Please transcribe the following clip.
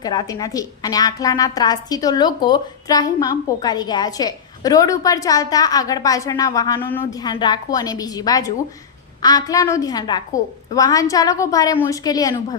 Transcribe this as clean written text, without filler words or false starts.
કરાતી નથી અને આખલાના ત્રાસથી તો લોકો ત્રાહિમામ પોકારી ગયા છે. રોડ ઉપર ચાલતા આગળ પાછળના વાહનોનું ધ્યાન રાખવું અને બીજી બાજુ આખલાનું ધ્યાન રાખવું, વાહન ચાલકો ભારે મુશ્કેલી અનુભવી.